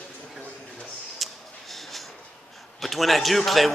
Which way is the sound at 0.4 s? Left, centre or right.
Left.